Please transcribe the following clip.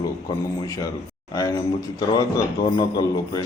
కన్నుమూశారు. ఆయన మృతి తర్వాత డోర్నకల్ ఉప.